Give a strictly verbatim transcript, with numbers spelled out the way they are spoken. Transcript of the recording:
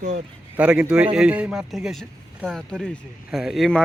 তারা কিন্তু এই এই মাঠ থেকে তৈরি হয়েছে। হ্যাঁ, এই মাঠ।